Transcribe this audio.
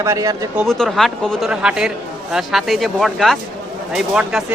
বাড়িয়ার যে কবুতর হাট, কবুতরের হাটের সাথেই যে বট গাছ, এই বট গাছে।